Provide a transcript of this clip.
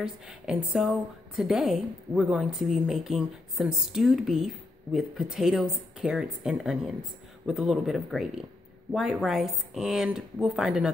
And so today we're going to be making some stewed beef with potatoes, carrots, and onions with a little bit of gravy, white rice, and we'll find another.